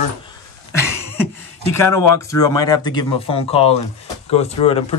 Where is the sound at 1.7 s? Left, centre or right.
Centre.